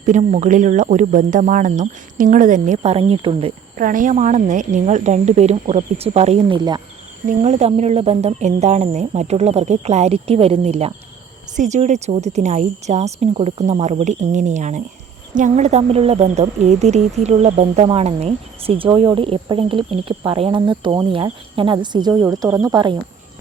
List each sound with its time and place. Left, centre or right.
0.0 s speech: right
3.8 s a woman's voice: right; by 23.0 s centre